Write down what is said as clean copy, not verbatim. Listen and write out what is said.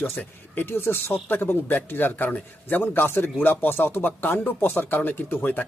আছে। এটি হচ্ছে ছত্রাক এবং ব্যাকটেরিয়ার কারণে, যেমন গাছের গোড়া পচা অথবা কাণ্ড পচার কারণে কিন্তু হয়ে থাকে।